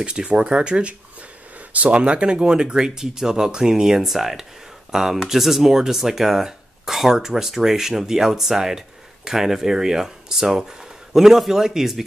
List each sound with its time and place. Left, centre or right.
0.0 s speech: centre